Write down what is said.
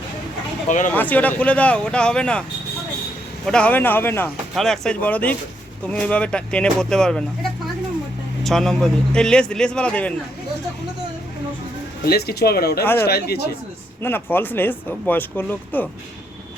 হবে না। মাসি, ওটা খুলে দাও, ওটা হবে না, ওটা হবে না, হবে না। তাহলে এক সাইজ বড় দিক, তুমি ওইভাবে টেনে পড়তে পারবে না। এটা 5 নম্বরটা। 6 নম্বর দিক। এই লেসওয়ালা দেবেন না। লেস কিছু হবে না, ওটা আচ্ছা। স্টাইল দিয়েছে। না না, ফলস লেস, বয়স্ক লোক তো।